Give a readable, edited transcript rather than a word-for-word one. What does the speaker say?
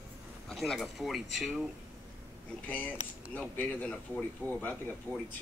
I think like a 42 in pants, no bigger than a 44, but I think a 42.